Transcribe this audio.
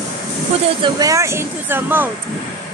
Put the ware into the mold.